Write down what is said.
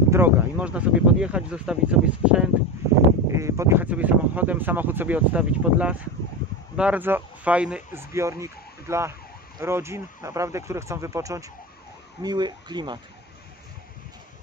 Droga i można sobie podjechać, zostawić sobie sprzęt, podjechać sobie samochodem, samochód sobie odstawić pod las. Bardzo fajny zbiornik dla rodzin, naprawdę, które chcą wypocząć. Miły klimat.